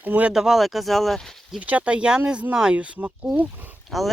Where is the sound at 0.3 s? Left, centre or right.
Centre.